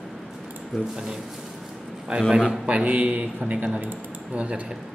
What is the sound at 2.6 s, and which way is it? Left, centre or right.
Speech, right.